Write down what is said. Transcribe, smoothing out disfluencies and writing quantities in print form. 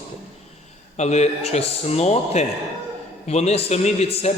Але чесноти, вони самі від себе.